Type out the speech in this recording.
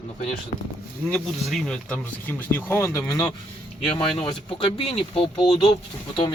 Ну, конечно, не буду зрівнювати там з якимось New Holland, но я маю на увазі по кабіні, по удобству, потім.